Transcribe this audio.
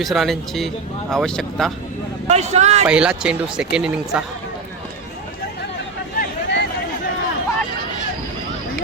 20 रनांची आवश्यकता. पहिला चेंडू सेकंड इनिंगचा.